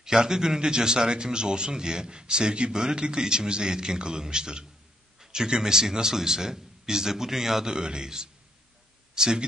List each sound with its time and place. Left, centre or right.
0.0 s a man's voice: centre